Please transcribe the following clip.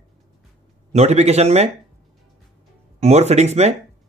Notification में, मोर settings में।